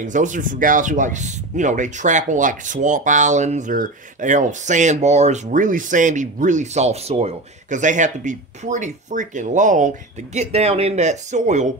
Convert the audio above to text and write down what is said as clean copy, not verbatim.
Those are for guys who like, you know, they trap on like swamp islands or they're on sandbars, really sandy, really soft soil, because they have to be pretty freaking long to get down in that soil.